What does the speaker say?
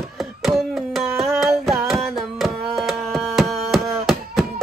உன்னால் தானம்மா.